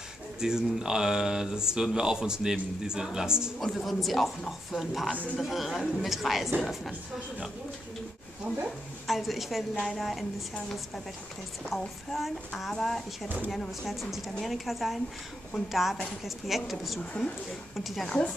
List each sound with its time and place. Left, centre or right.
0.4 s speech: centre
3.5 s speech: centre
5.1 s a man's voice: left
5.4 s speech: centre
9.0 s speech: centre
11.7 s speech: centre
17.0 s a man's voice: centre